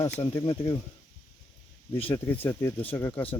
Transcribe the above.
Сантиметрів більше 30 до 40.